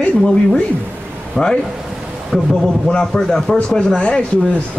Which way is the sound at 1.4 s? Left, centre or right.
Centre.